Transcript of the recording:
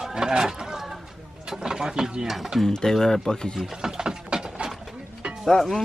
ပီၢ် 20 တဲဝဲပီၢ် 20.